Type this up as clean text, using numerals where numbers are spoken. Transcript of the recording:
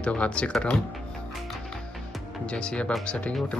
तो हाथ से कर रहा हूँ। जैसे अब आप सटेंगे।